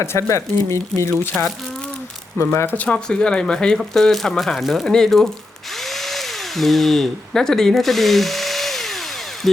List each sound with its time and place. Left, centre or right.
0.0 s speech: left
2.7 s speech: centre
5.8 s drill: centre